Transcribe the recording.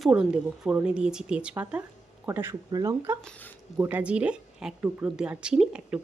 ফোড়ন দেবো। ফোড়নে দিয়েছি তেজপাতা, কটা শুকনো লঙ্কা, গোটা জিরে, এক টুকরো দারচিনি, এক টুকরো।